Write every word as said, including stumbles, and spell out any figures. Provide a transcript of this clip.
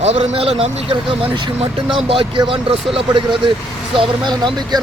அவர் மேல நம்பிக்கை இருக்கிற மனுஷன் மட்டும்தான் பாக்கியவான் என்று சொல்லப்படுகிறது. ஸோ அவர் மேல நம்பிக்கை.